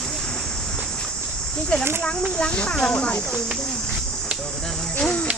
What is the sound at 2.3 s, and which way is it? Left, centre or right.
Speech, left.